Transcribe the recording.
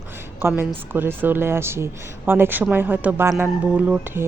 Comments করে চলে আসি। অনেক সময় হয়তো বানান ভুল ওঠে।